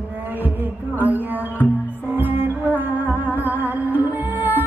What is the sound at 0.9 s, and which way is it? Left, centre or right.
Speech, right.